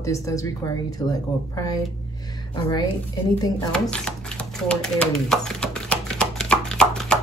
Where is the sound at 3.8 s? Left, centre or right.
Centre.